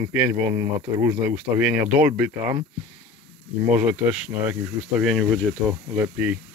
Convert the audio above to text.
5, bo on ma te różne ustawienia Dolby tam i może też na jakimś ustawieniu będzie to lepiej.